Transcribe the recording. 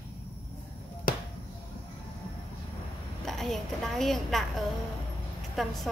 ដាក់រៀងក្តៅយើងដាក់ខ្ទឹមស។